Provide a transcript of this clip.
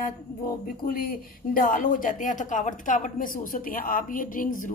वो बिल्कुल ही निढाल हो जाते हैं, थकावट थकावट महसूस होती है। आप ये ड्रिंक ज़रूर।